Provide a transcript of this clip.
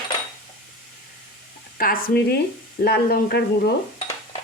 কাশ্মীরি লাল লঙ্কার গুঁড়ো।